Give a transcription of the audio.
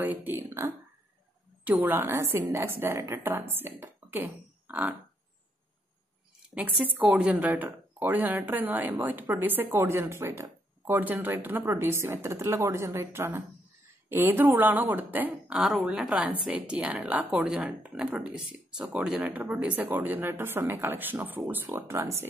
ചെയ്യുന്ന ടൂളാണ് syntax directed translator. Okay, next is code generator. Code generator എന്ന് പറയുമ്പോൾ it produce a code generator. Code ജനറേറ്ററിനെ produce ചെയ്യും. എത്തരത്തിലുള്ള code ജനറേറ്ററാണ്? ഏത് റൂളാണോ കൊടുത്തത് ആ റൂളിനെ ട്രാൻസ്ലേറ്റ് ചെയ്യാനുള്ള കോഡ് ജനറേറ്ററിനെ പ്രൊഡ്യൂസ് ചെയ്യും. So code generator produce a code generator from a collection of rules for translate.